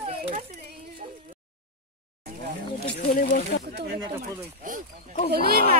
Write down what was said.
ঝোলে বসা।